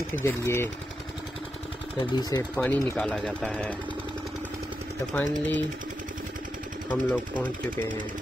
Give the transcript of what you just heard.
के जरिए नदी से पानी निकाला जाता है। तो फाइनली हम लोग पहुंच चुके हैं।